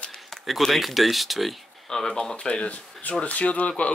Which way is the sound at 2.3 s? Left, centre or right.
Left.